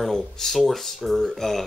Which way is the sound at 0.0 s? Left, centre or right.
Centre.